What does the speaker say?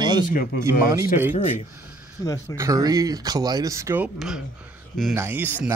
Kaleidoscope of Steph Emoni Bates. Curry. Nice looking Curry Kaleidoscope. Yeah. Nice.